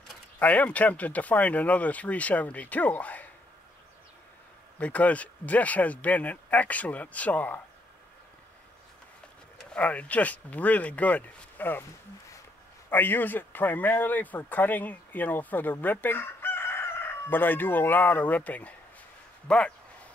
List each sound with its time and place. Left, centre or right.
0.4 s speech: centre
4.7 s speech: centre
9.7 s speech: centre
12.9 s speech: left